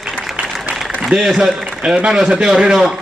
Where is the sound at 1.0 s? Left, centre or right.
Centre.